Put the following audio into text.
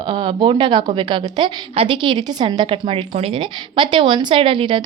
ಬೋಂಡಾಗೆ ಹಾಕೋಬೇಕಾಗುತ್ತೆ. ಅದಕ್ಕೆ ಈ ರೀತಿ ಸಣ್ಣದಾಗಿ ಕಟ್ ಮಾಡಿ ಇಟ್ಕೊಂಡಿದ್ದೀನಿ. ಮತ್ತು ಒಂದು ಸೈಡಲ್ಲಿರೋದು.